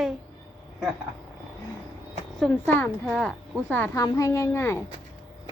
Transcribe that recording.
ซุ่มซ่ามเถอะ อุตส่าห์ทำให้ง่ายๆ